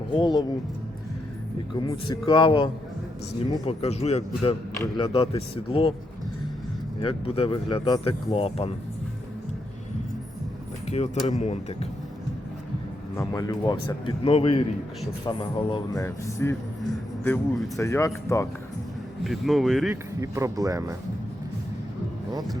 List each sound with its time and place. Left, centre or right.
0.1 s speech: centre
1.9 s speech: centre
3.7 s speech: left
7.0 s speech: left
10.8 s speech: left
13.1 s speech: centre
19.2 s speech: centre
20.2 s speech: centre